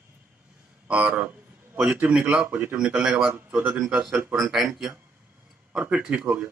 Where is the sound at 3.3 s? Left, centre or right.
Right.